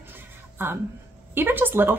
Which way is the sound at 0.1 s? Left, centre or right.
Right.